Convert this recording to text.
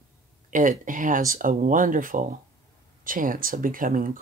It has a wonderful chance of becoming